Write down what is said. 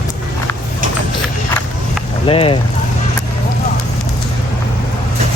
Awle.